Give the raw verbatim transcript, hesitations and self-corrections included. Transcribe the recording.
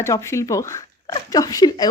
Chop শিল্প, chop শিল্প।